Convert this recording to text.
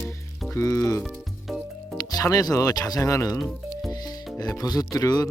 그 산에서 자생하는 버섯들은.